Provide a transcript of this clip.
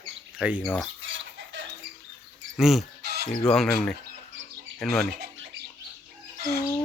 ใช่อีกเนาะ นี่อีกดวงหนึ่งนี่ เห็นบ่นี่